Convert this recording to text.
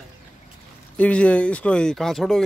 ये इसको कहाँ छोड़ोगे?